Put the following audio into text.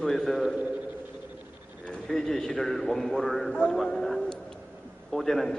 에서 회제시를 원고를 모집합니다. 호재는.